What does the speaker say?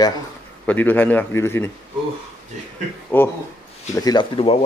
Ya, kau tidur sana, aku tidur sini. Oh, silap-silap aku tidur bawah.